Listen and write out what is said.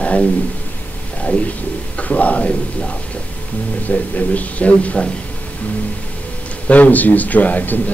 And I used to cry with laughter. They were so funny. They always used drag, didn't they?